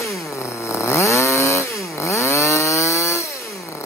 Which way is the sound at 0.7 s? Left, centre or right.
Left.